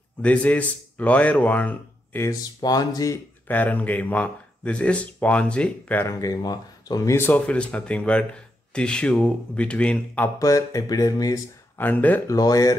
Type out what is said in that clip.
This is lower one is spongy parenchyma. This is spongy parenchyma. So mesophyll is nothing but tissue between upper epidermis and lower